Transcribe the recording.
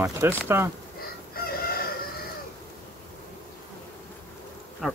Acesta.